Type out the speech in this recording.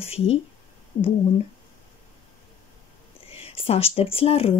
Fii bun. Să aștepți la rând.